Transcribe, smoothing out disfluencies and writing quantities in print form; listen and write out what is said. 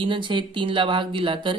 3/3 ला भाग दिला तर.